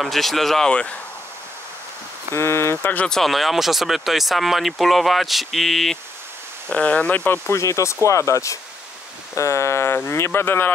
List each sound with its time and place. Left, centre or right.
0.0 s speech: centre
0.7 s speech: centre
2.3 s speech: left
3.1 s speech: centre
6.7 s speech: centre
7.4 s speech: left